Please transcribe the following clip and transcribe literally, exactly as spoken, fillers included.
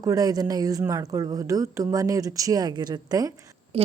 ಕೂಡ ಇದನ್ನು ಯೂಸ್ ಮಾಡ್ಕೊಳ್ಬಹುದು, ತುಂಬಾ ರುಚಿಯಾಗಿರುತ್ತೆ.